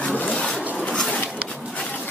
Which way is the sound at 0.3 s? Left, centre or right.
Centre.